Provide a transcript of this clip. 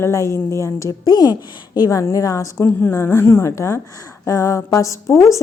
అయ్యింది అని చెప్పి ఇవన్నీ రాసుకుంటున్నాను అనమాట. పసుపు.